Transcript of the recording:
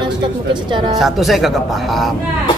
Ustaz, mungkin secara Satu, saya kagak paham.